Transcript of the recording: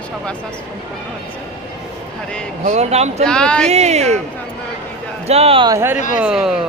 সব আশা সম্পূর্ণ হচ্ছে। হরে ভগবান রামচন্দ্র কি রামচন্দ্র কি জয়। জয়, হরি বল।